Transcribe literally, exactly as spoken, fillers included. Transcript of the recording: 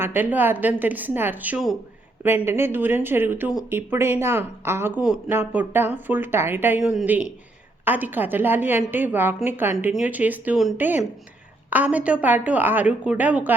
మాటల్లో అర్థం తెలిసిన అర్చు వెంటనే దూరం జరుగుతూ, ఇప్పుడైనా ఆగు, నా పొట్ట ఫుల్ టైట్ అయి ఉంది, అది కదలాలి అంటే వాక్ని కంటిన్యూ చేస్తూ ఉంటే ఆమెతో పాటు ఆరు కూడా ఒక.